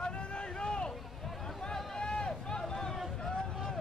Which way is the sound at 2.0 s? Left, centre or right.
Left.